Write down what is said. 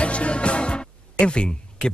En fin, que